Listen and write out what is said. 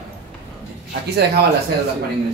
Aquí se dejaba la cédula para ingresar.